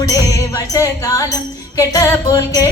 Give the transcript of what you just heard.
വാഴ്ചക്കാലം കെട്ട പോൽ.